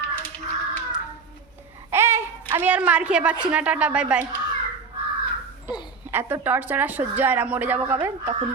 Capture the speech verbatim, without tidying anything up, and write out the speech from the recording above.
এই আমি আর মার খেয়ে পাচ্ছি না, tata bye bye. এত টর্চার আর সহ্য হয় না, মরে যাবো কবে তখন।